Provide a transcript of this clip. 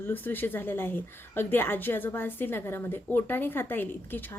लुसलुशीत झालेला आहे. अगदी आजी आजोबा असतील ना घरामध्ये, ओटाने खाता येईल इतकी छान.